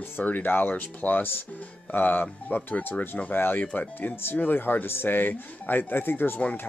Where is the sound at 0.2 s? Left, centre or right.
Left.